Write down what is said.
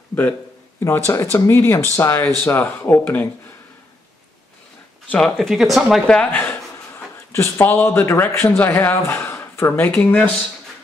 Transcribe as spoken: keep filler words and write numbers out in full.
But you know, it's a, it's a medium size uh, opening. So if you get something like that, just follow the directions I have for making this.